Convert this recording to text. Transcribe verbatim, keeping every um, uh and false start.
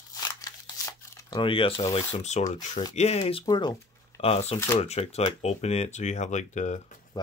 I know you guys have like some sort of trick. Yay, Squirtle! Uh, some sort of trick to like open it so you have like the